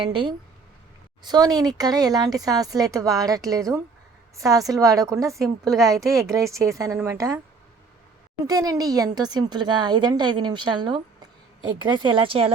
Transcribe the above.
అండి. సో నేను ఇక్కడ ఎలాంటి సాసులు అయితే వాడట్లేదు. సాసులు వాడకుండా సింపుల్గా అయితే ఎగ్ రైస్ చేశాను అనమాట. అంతేనండి, ఎంతో సింపుల్గా 5 అంటే 5 నిమిషాల్లో ఎగ్ రైస్ ఎలా చేయాలో.